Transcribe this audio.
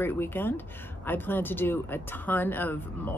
Great weekend. I plan to do a ton of